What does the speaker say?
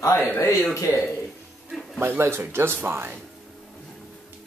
I am A-OK. My legs are just fine.